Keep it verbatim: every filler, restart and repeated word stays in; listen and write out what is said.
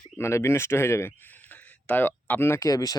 মানে বিনষ্ট হয়ে যাবে। তাই আপনাকে এ বিষয়ে।